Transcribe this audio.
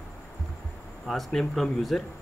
Ask name from user.